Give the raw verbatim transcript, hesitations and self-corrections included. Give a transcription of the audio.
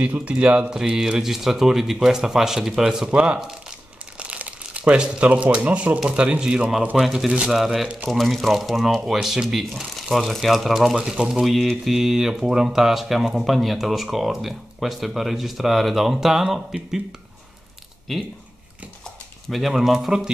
Di tutti gli altri registratori di questa fascia di prezzo qua, questo te lo puoi non solo portare in giro, ma lo puoi anche utilizzare come microfono U S B, cosa che altra roba tipo Blue Yeti oppure un Tascam o compagnia te lo scordi. Questo è per registrare da lontano, pip pip, e vediamo il manfrottino.